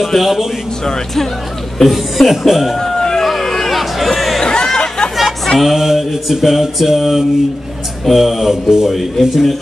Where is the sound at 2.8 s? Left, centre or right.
Centre.